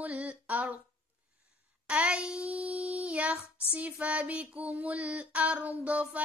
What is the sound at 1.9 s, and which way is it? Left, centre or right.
Child singing, centre.